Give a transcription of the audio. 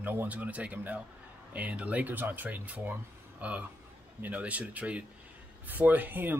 No one's going to take him now. And the Lakers aren't trading for him. You know, they should have traded for him.